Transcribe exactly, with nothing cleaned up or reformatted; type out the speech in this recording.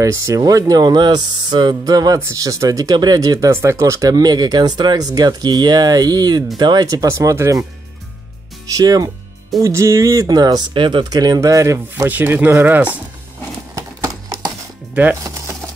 Сегодня у нас двадцать шестое декабря, девятнадцатое окошко Мега Констракс, гадкий я, и давайте посмотрим, чем удивит нас этот календарь в очередной раз. Да.